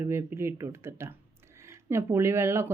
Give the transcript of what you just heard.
കറിവേപ്പില ഇട്ട് കൊടുത്തിട്ടാണ്. ഞാൻ പുളിവെള്ളമൊക്കെ.